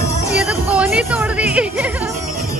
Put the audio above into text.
ये तो कोन ही तोड़ दी।